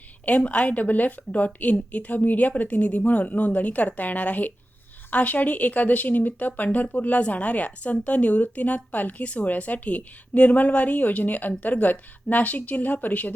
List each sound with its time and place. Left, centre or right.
0.3 s a woman's voice: left